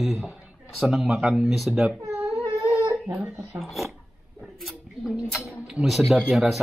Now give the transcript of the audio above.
Seneng makan mie sedap. Mie sedap yang rasa.